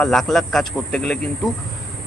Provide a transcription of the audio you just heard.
লাখ লাখ কাজ করতে গেলে কিন্তু।